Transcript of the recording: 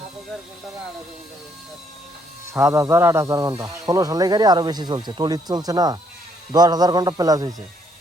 7,000 8,000 ঘন্টা। 16 সালের গাড়ি আরও বেশি চলছে, টলিত চলছে না, 10,000 ঘন্টা প্লাস হয়েছে।